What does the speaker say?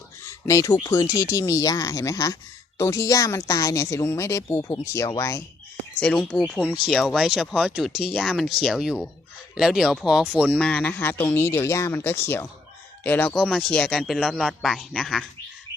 ในทุกพื้นที่ที่มีหญ้าเห็นไหมคะ ตรงที่หญ้ามันตายเนี่ยเสลุงไม่ได้ปูพรมเขียวไว้ เสลุงปูพรมเขียวไว้เฉพาะจุดที่หญ้ามันเขียวอยู่ แล้วเดี๋ยวพอฝนมานะคะ ตรงนี้เดี๋ยวหญ้ามันก็เขียว เดี๋ยวเราก็มาเคลียร์กันเป็นล็อตๆไปนะคะ